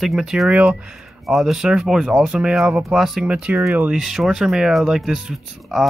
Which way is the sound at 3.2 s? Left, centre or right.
Right.